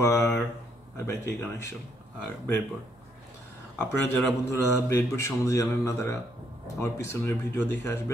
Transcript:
আর battery connection আর breadboard. আপনারা যারা বন্ধুরা ব্রেডবোর্ড সম্বন্ধে জানেন না, তারা আমার পিছনের ভিডিও দেখে আসবেন।